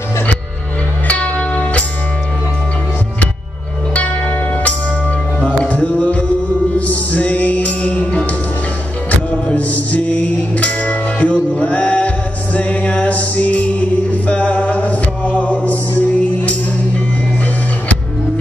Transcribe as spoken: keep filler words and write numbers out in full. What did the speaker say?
My pillows sink, covers stink. You're the last thing I see if I fall asleep.